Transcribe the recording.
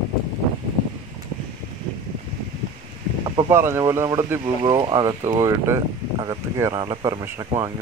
അപ്പോൾ പറഞ്ഞ പോലെ നമ്മുടെ ദിബു ബ്രോ അകത്ത് പോയിട്ട് അകത്ത് കയറാനുള്ള പെർമിഷനൊക്കെ വാങ്ങി.